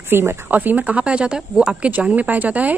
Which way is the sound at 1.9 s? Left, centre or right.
Right.